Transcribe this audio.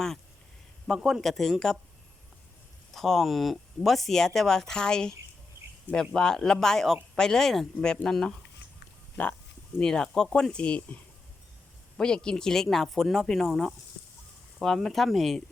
าก บางคนก็ถึงกับ ท้องบ่เสียแต่ว่าถ่าย แบบว่าระบายออกไปเลยน่ะแบบนั้นเนาะ ละนี่ล่ะก็คนสิ บ่อยากกินขี้เหล็กหน้าฝนเนาะพี่น้องเนาะ เพราะว่ามันทำให้